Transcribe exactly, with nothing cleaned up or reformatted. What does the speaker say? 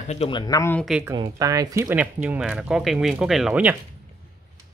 Nói chung là năm cây cần tay phíp anh em, nhưng mà có cây nguyên có cây lỗi nha.